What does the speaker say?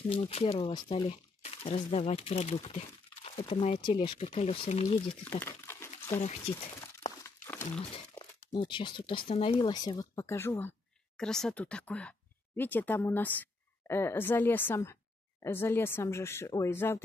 Минут первого стали раздавать продукты. Это моя тележка колесами едет и так тарахтит. Вот. Ну вот сейчас тут остановилась, я вот покажу вам красоту такую. Видите, там у нас за лесом же, ой, за